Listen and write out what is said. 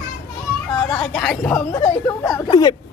Ờ, chạy còn nó đi xuống nào. Cái gì?